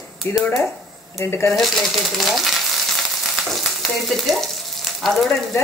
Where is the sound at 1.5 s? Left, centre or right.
Centre.